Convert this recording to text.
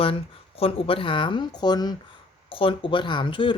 คนอุปถัมภ์คนอุปถัมภ์ช่วย